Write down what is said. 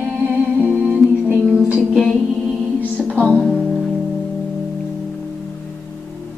Anything to gaze upon.